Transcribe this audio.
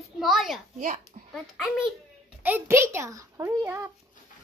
Smaller. Yeah. But I made it bigger. Hurry up.